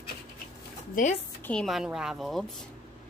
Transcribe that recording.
This came unraveled.